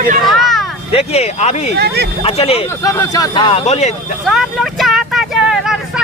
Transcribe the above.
देखिए अभी चलिए, हाँ बोलिए। सब लोग चाहता जो।